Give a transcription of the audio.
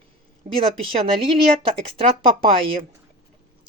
Біла піщана лілія та екстракт папаї.